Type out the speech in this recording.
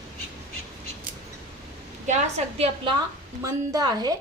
Gas अगदी आपला मंद आहे.